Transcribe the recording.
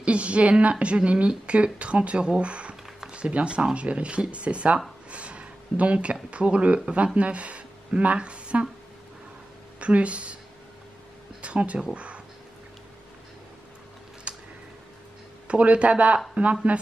Hygiène, je n'ai mis que 30 €. C'est bien ça, hein, je vérifie, c'est ça. Donc pour le 29 mars, plus 30 €. Pour le tabac, 29